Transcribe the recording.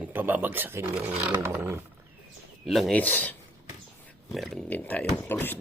Pababagsakin yung lumang langis. Meron din tayong tools.